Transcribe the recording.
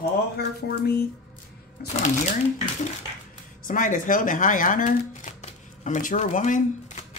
Call her for me. That's what I'm hearing. Somebody that's held in high honor. A mature woman.